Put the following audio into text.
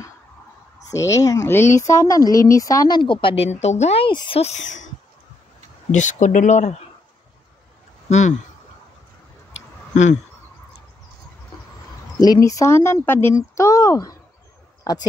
See, linisanan ko pa din to, guys. Sus. Diyos ko dolor. Linisanan pa din to. At